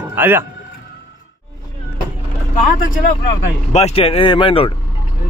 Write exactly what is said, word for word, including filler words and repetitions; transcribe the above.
आजा। कहाँ तक चला अपना बताइए? Bus stand, main road.